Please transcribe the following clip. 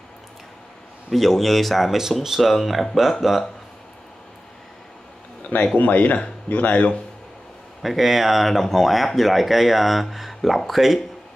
Ví dụ như xài mấy súng sơn Abbott đó, này của Mỹ nè, dưới này luôn mấy cái đồng hồ áp với lại cái lọc khí.